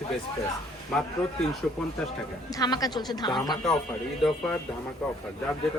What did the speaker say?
Best price মাত্র 350 টাকা। ধামাকা চলছে, ধামাকা। ধামাকা অফার, ঈদ অফার, ধামাকা অফার। যার যেটা।